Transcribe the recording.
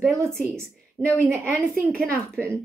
Knowing that anything can happen.